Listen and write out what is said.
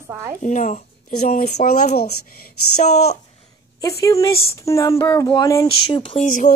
5? No, there's only 4 levels. So, if you missed number 1 and 2, please go.